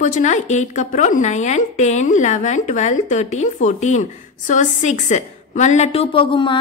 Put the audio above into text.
போச்சுன்னா 8க்கு அப்புறம் 9, 10, 11, 12, 13, 14. So 6. 1ல 2 போகுமா?